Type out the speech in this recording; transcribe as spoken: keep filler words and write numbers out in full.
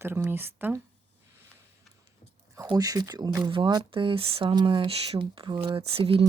Міста. Хочуть убивати саме, щоб е, цивільні.